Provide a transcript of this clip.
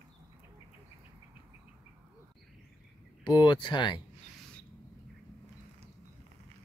菠菜。